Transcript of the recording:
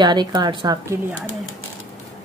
प्यारे कार्ड्स आपके लिए आ रहे हैं।